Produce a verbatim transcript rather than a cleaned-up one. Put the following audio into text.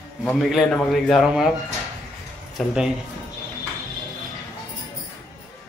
Mummy के लिए नमक लेके जा रहा हूँ मैं, अब चलते हैं।